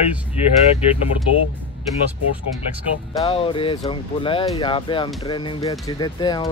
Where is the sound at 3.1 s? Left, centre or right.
Centre.